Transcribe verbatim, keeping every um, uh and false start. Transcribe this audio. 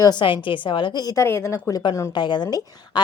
వ్యవసాయం చేసే వాళ్ళకి, ఇతర ఏదైనా కూలి పనులు ఉంటాయి కదండి.